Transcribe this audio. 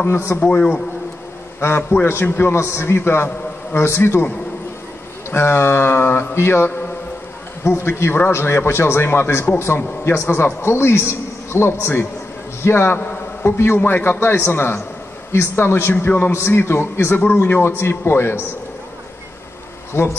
Над собою пояс чемпіона світу. І я був такий вражений, я почав займатися боксом. Я сказав: колись, хлопці, я поб'ю Майка Тайсона і стану чемпіоном світу, і заберу у нього цей пояс. Хлопці.